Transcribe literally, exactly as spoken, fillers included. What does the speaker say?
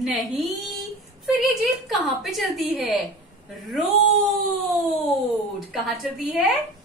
नहीं। फिर ये जीप कहाँ पे चलती है? रोड। कहाँ चलती है?